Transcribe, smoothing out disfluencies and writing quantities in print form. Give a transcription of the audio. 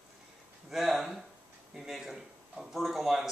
Then we make a vertical line the